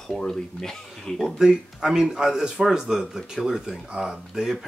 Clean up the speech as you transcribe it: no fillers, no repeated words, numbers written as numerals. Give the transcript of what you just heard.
Poorly made. Well, I mean, as far as the killer thing, they